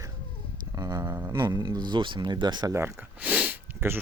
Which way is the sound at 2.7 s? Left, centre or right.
Right.